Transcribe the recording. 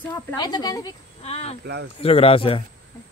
¿Esto qué significa? Ah. Aplausos. Eso, gracias.